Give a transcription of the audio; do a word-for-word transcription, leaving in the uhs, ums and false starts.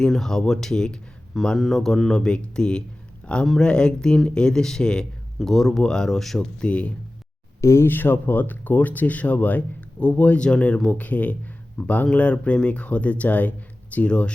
হব ঠিক মান্যগণ্য ব্যক্তি, আমরা একদিন এদেশে গড়ব আরও শক্তি। এই শপথ করছি সবাই উভয় জনের মুখে, বাংলার প্রেমিক হতে চাই চির।